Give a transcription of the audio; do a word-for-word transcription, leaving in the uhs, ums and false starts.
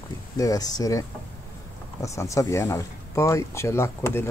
Qui deve essere abbastanza piena, perché poi c'è l'acqua del